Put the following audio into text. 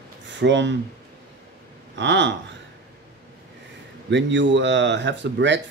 From when you have the bread.